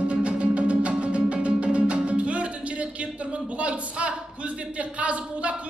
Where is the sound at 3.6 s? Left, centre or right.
Right.